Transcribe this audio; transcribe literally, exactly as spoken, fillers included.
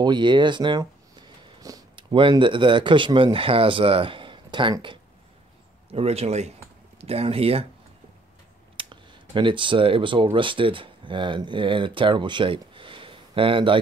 Years now. When the, the Cushman has a tank originally down here, and it's uh, it was all rusted and in a terrible shape, and I